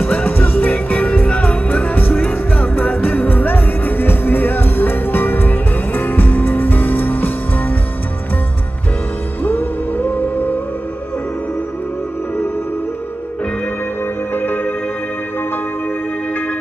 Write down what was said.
Well, I just can't get enough of that sweet stuff my little lady gives me.